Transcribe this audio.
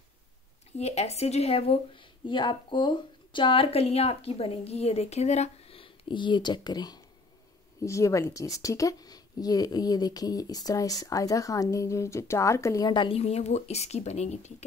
ये ऐसे जो है वो ये आपको 4 कलियां आपकी बनेगी। ये देखें ज़रा, ये चेक करें ये वाली चीज़, ठीक है। ये देखें, ये इस तरह इस आयज़ा खान ने जो 4 कलियां डाली हुई हैं वो इसकी बनेगी, ठीक है।